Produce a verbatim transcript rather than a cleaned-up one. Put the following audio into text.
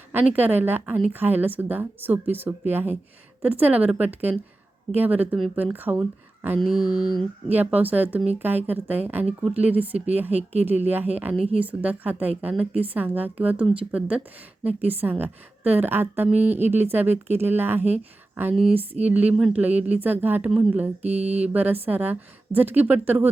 आणि करायला आणि खायलासुद्धा सोपी सोपी आहे. तर चला बरं पटकन घ्या बरं तुम्ही पण खाऊन. आणि या पावसाळ्यात तुम्ही काय करताय आणि कुठली रेसिपी आहे केलेली आहे आणि ही सुद्धा खाताय का नक्कीच सांगा, किंवा तुमची पद्धत नक्कीच सांगा. तर आता मी इडलीचा बेत केलेला आहे आणि इडली म्हटलं, इडलीचा घाट म्हटलं की बराच सारा झटकीपट तर होत.